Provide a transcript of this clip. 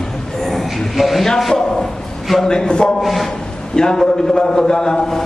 Moo tax ñaar toog war nañ ko fonk, ñaan borom bi tabaraka wa taala.